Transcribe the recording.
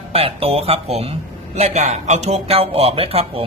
แปดโตครับผม และก็เอาโช้คเก่าออกด้วยครับผม